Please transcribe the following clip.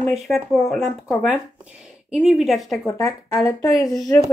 Mamy światło lampkowe i nie widać tego tak, ale to jest żywy.